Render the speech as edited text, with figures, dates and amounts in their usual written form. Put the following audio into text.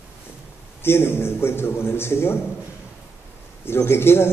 Tiene un encuentro con el Señor y lo que queda.